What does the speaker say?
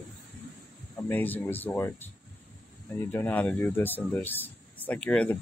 Amazing resort, and you don't know how to do this, and it's like you're at the